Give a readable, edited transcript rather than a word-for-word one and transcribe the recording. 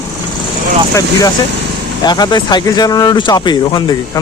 রাস্তায় ভিড় আছে, এক হাতে সাইকেল চালানোর একটু চাপের ওখান থেকে।